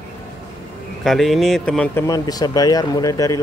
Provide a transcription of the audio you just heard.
Kali ini teman-teman bisa bayar mulai dari